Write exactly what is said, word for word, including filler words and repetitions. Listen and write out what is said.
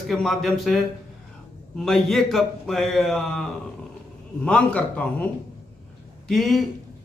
के माध्यम से मैं ये कब, मांग करता हूं कि।